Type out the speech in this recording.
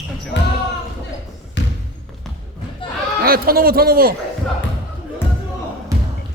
아, 턴오버, 턴오버.